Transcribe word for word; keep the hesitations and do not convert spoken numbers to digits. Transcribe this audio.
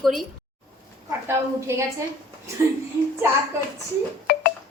করি। কর্তাও উঠে গেছে, চা করছি।